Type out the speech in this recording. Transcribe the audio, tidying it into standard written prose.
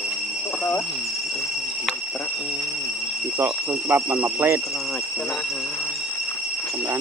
ប្រាក់ សក់សូមស្ដាប់បានមួយផ្លេត ខ្លាចណាស់។ ធម្មតា។